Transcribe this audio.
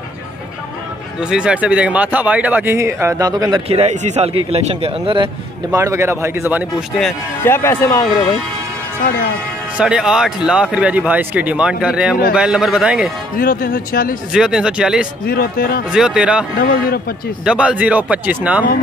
दूसरी साइड से भी देखें, माथा वाइट है, बाकी दांतों के अंदर खीरा है, इसी साल की कलेक्शन के अंदर है। डिमांड वगैरह भाई की ज़बानी पूछते हैं। क्या पैसे मांग रहे हो भाई? 8.5 लाख रुपया जी भाई इसकी डिमांड कर रहे हैं। मोबाइल नंबर बताएंगे? 0346 0346 013 013 0025 0025। नाम?